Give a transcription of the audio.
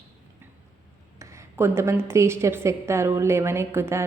కొంతమంది 3 స్టెప్స్ ఎక్కుతారు, 11 ఎక్కుతారు.